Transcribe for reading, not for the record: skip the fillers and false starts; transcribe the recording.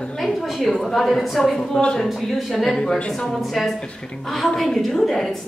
Maybe it was you, about that it's so important to use your network. And someone says, oh, how can you do that? It's